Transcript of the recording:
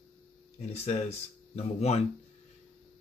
And it says, number one,